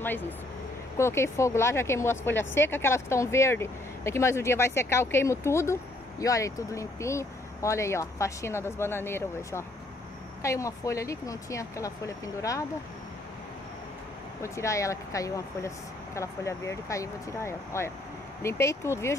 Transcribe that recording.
Mais isso. Coloquei fogo lá, já queimou as folhas secas, aquelas que estão verdes. Daqui mais um dia vai secar, eu queimo tudo. E olha aí, tudo limpinho. Olha aí, ó, faxina das bananeiras hoje, ó. Caiu uma folha ali que não tinha aquela folha pendurada. Vou tirar ela que caiu uma folha, aquela folha verde caiu, vou tirar ela. Olha, limpei tudo, viu,